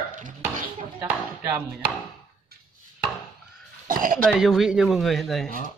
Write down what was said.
Chắc cam rồi nhá. Đây gia vị nha mọi người, đây. Đó.